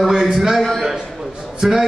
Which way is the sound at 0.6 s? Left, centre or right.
Centre.